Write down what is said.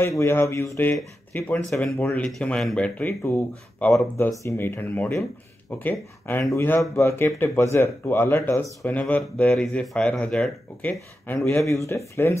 We have used a 3.7 volt lithium ion battery to power up the SIM800 module. Okay, and we have kept a buzzer to alert us whenever there is a fire hazard. Okay, and we have used a flame